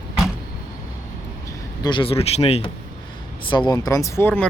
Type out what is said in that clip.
Дуже зручний салон трансформер.